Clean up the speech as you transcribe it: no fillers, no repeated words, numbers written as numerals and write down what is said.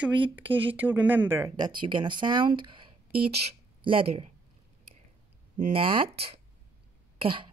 To read KG2, remember that you're gonna sound each letter. Nat, K.